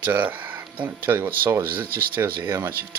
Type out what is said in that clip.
Don't tell you what size it is, it just tells you how much you've